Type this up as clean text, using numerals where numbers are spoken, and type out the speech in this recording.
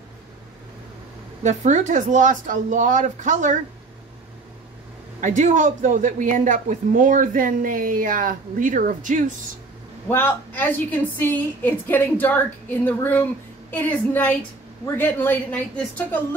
The fruit has lost a lot of color. I do hope, though, that we end up with more than a liter of juice. Well, as you can see, it's getting dark in the room. It is night. We're getting late at night. This took a